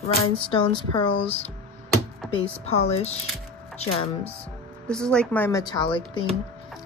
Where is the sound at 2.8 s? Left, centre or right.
Centre.